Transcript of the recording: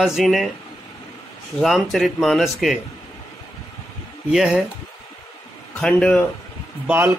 जी ने रामचरितमानस के यह खंड बाल।